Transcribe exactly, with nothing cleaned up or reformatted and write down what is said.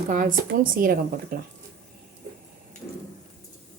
கால் spoon சீரகம் போட்டுக்கலாம்.